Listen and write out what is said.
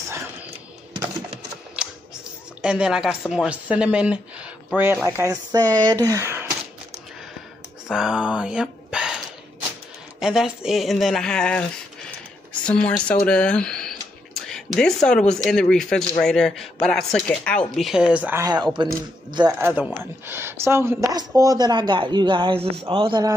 And then I got some more cinnamon bread, like I said. So, yep. And that's it. And then I have some more soda. This soda was in the refrigerator, but I took it out because I had opened the other one. So that's all that I got, you guys. It's all that I